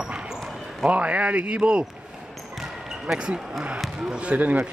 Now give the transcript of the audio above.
Oh, herrlich, Ibo. Maxi. Da steht er nicht mehr.